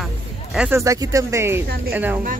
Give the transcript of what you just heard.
Essas daqui também. Também. Não.